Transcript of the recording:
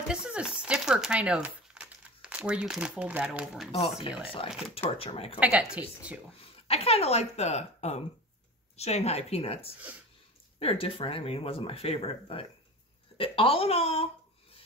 This is a stiffer kind of where you can fold that over and seal it. So I could torture my coworkers. I got tape too. I kind of like the Shanghai peanuts. They're different. I mean, it wasn't my favorite, but all in all,